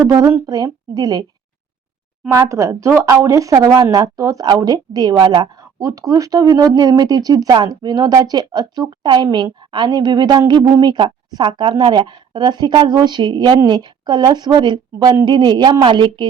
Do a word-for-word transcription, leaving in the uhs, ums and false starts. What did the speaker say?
भरभरून प्रेम दिले. मात्र जो आवडे सर्वांना तोच आवडे देवाला. उत्कृष्ट विनोदनिर्मितीची जाण, विनोदाचे अचूक टायमिंग आणि विविधांगी भूमिका साकारणाऱ्या रसिका जोशी यांनी कलर्सवरील बंदिनी या मालिकेत.